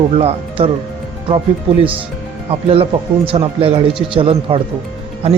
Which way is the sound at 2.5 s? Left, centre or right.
Right.